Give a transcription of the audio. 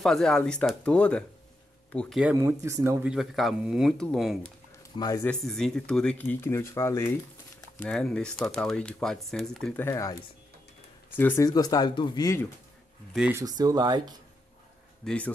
Fazer a lista toda, porque é muito, senão o vídeo vai ficar muito longo. Mas esses itens tudo aqui, que nem eu te falei, né? Nesse total aí de R$ 430. Se vocês gostaram do vídeo, deixe o seu like, deixe seu